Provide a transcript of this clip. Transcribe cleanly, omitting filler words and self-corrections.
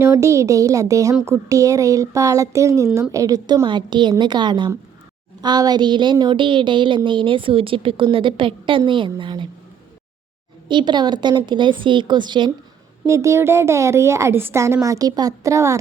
ഞൊടിയിടയിൽ അദ്ദേഹം കുട്ടിയെ റെയിൽപ്പാളത്തിൽ നിന്നും എടുത്തുമാറ്റി എന്ന് കാണാം. ആ വരിയിലെ ഞൊടിയിടയിൽ എന്നതിനെ സൂചിപ്പിക്കുന്നത് പെട്ടെന്ന് എന്നാണ്. ഈ പ്രവർത്തനത്തിലെ സി ക്വസ്റ്റ്യൻ, നിധിയുടെ ഡയറിയെ അടിസ്ഥാനമാക്കി പത്രവാർത്ത.